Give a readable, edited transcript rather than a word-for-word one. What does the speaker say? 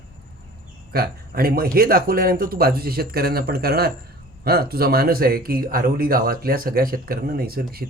का? आणि मग हे दाखवल्यानंतर तू बाजूच्या शेतकऱ्यांना पण करणार. हां, तुझा मानस आहे की आरवली गावातल्या सगळ्या शेतकऱ्यांना नैसर्गिक शेती.